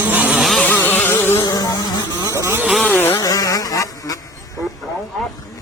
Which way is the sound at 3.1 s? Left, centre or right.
Left.